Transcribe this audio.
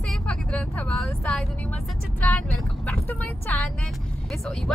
Safe ಆಗಿದ್ರೆ ಅಂತ ಭಾವಿಸ್ತಾ ಇದು ನಿಮ್ಮ Suchitra and welcome back to my channel. So.